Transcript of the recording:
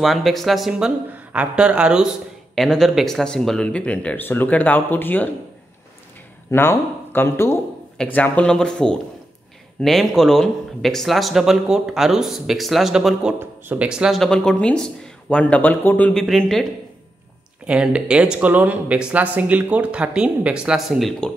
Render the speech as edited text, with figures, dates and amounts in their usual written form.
One backslash symbol. After Aarush, another backslash symbol will be printed. So look at the output here. Now come to example number 4. Name colon backslash double quote Aarush backslash double quote. So backslash double quote means one double quote will be printed, and age colon backslash single quote 13 backslash single quote.